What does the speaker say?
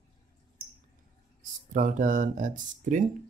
Scroll down at screen.